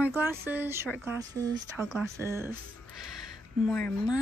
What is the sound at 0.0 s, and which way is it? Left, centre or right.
Speech, centre.